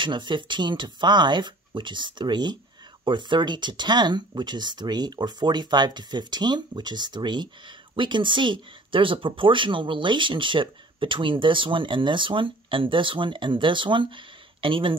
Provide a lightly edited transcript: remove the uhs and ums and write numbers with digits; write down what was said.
Of 15 to 5, which is 3, or 30 to 10, which is 3, or 45 to 15, which is 3, we can see there's a proportional relationship between this one and this one, and this one and this one, and even